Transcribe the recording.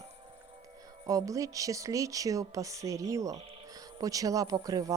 Обличчя слідчого посиріло, почала покривати.